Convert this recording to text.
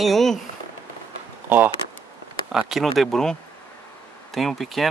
Tem um, ó, aqui no debrum tem um pequeno.